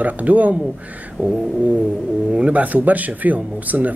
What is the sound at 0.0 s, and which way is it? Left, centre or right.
Speech, right.